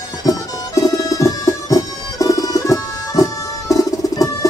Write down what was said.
(no speech)